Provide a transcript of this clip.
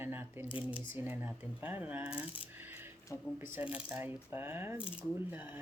Natin, linisin na natin para mag-umpisa na tayo pag gulay.